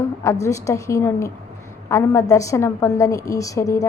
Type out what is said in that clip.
అదృష్టహీనుణ్ణి. హనుమ దర్శనం పొందని ఈ శరీరం.